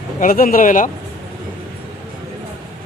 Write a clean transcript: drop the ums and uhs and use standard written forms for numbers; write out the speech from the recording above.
എടാ എന്താ വില?